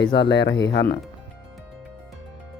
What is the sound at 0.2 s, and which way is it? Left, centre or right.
Speech, left.